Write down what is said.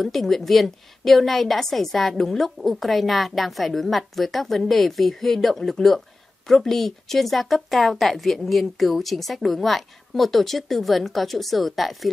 Tình nguyện viên. Điều này đã xảy ra đúng lúc Ukraine đang phải đối mặt với các vấn đề vì huy động lực lượng. Rob Lee, chuyên gia cấp cao tại Viện Nghiên cứu Chính sách Đối ngoại, một tổ chức tư vấn có trụ sở tại.